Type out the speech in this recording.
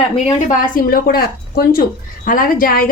Medium అంటే బాగా సిమ్లో కూడా కొంచెం అలాగే జాయిగా.